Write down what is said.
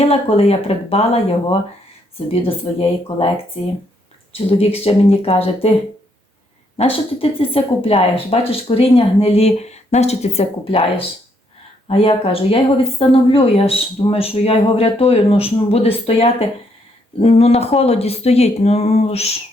Коли я придбала його собі до своєї колекції. Чоловік ще мені каже: ти, нащо ти це купляєш? Бачиш, коріння гнилі, нащо ти це купляєш? А я кажу, я його відстановлю, я ж думаю, що я його врятую, ну ж буде стояти, ну на холоді стоїть, ну ж.